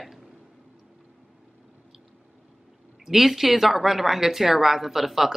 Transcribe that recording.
These kids aren't running around here terrorizing for the fuck